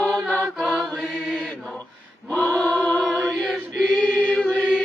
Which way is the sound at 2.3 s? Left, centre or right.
Centre.